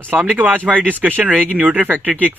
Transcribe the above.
अस्सलाम वालेकुम। आज हमारी डिस्कशन रहेगी न्यूट्री फैक्टर की एक।